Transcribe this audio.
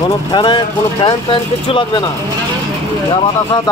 কোনো fan tan কিচ্ছু লাগবে না, যা বাতাসা।